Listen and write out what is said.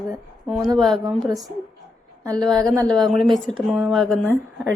മൂന്ന് ഭാഗവും പ്രസ് നല്ല ഭാഗം നല്ല ഭാഗം കൂടി വെച്ചിട്ട് മൂന്ന് ഭാഗം ഒന്ന്.